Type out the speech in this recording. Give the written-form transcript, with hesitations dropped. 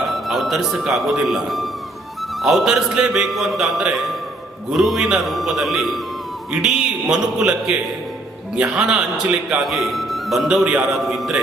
ಅವತರಿಸಕ್ಕಾಗೋದಿಲ್ಲ. ಅವತರಿಸಲೇಬೇಕು ಅಂತ ಅಂದ್ರೆ ಗುರುವಿನ ರೂಪದಲ್ಲಿ ಇಡೀ ಮನುಕುಲಕ್ಕೆ ಜ್ಞಾನ ಹಂಚಲಿಕ್ಕಾಗಿ ಬಂದವರು ಯಾರಾದರೂ ಇದ್ರೆ.